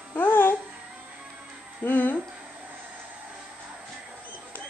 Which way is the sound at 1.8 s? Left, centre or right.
Left.